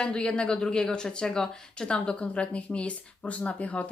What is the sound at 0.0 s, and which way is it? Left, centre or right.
Speech, centre.